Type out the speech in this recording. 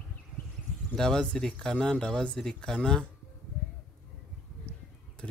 Ndabazirikana, ndabazirikana. Turi.